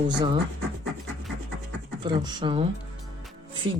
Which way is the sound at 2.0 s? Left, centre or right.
Centre.